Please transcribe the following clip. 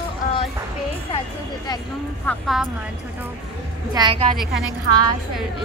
Space আছে যেটা একদম ফাঁকা, ছোট জায়গা, যেখানে ঘাস।